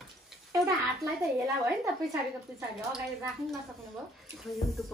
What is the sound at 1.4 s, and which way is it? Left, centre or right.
A woman's voice, centre.